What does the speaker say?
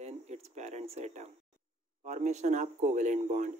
Than its parent atom. Formation of covalent bond.